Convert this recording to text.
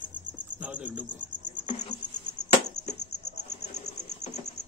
लाव डब्बो।